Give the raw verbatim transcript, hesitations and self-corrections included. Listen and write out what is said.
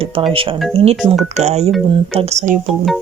Di pa kayo siya ano, init man gud kaayo buntag sayo pag.